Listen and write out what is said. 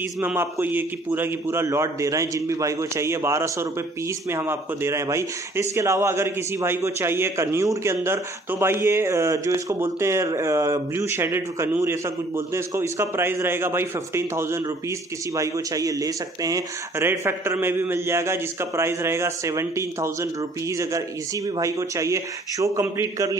में हम आपको ये कि पूरा की पूरा लॉट दे रहे हैं, जिन भी भाई को चाहिए 1200 रुपये पीस में हम आपको दे रहे हैं भाई। इसके अलावा अगर किसी भाई को चाहिए कन्यूर के अंदर तो भाई ये जो इसको बोलते हैं ब्लू शेडेड कन्यूर ऐसा कुछ बोलते हैं इसको, इसका प्राइस रहेगा भाई 15,000 रुपीज़। किसी भाई को चाहिए ले सकते हैं। रेड फैक्टर में भी मिल जाएगा जिसका प्राइस रहेगा 17,000 रुपीज़। अगर किसी भी भाई को चाहिए, शो कंप्लीट कर।